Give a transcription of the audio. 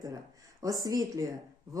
Освітлює.